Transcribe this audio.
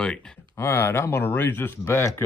All right, I'm gonna raise this back